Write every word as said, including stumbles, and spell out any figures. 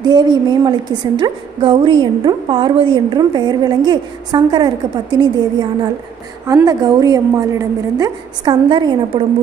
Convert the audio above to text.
தேவி இமயமலைக்கு சென்று கௌரி என்றும் பார்வதி என்றும் பெயர் விளங்கி சங்கரருக்கு பத்தினி தேவியானாள். அந்த கௌரி அம்மாளிடமிருந்து ஸ்கந்தர் எனப்படும்.